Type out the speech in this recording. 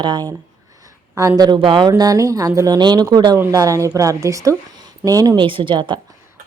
నారాయణ. అందరూ బాగుండాలి, అందులో నేను కూడా ఉండాలని ప్రార్థిస్తూ నేను మీ సుజాత.